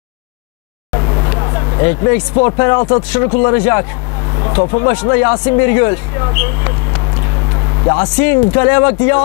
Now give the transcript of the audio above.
Ekmekspor penaltı atışını kullanacak. Topun başında Yasin Birgül. Yasin kaleye baktı.